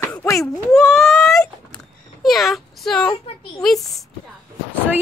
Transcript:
Wait, what? Yeah, so.